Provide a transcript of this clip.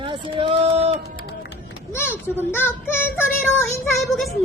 안녕하세요. 네, 조금 더 큰 소리로 인사해 보겠습니다.